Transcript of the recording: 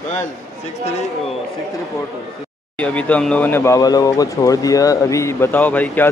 12 63 6342। अभी तो हम लोगों ने बाबा लोगों को छोड़ दिया। अभी बताओ भाई क्या।